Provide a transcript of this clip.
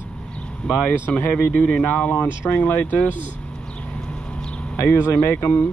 Buy you some heavy duty nylon string like this. I usually make them